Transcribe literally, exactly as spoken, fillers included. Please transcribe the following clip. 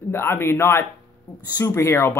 I mean, not superhero, but